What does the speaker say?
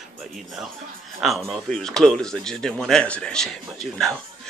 But, you know, I don't know if he was clueless or just didn't want to answer that shit. But, you know.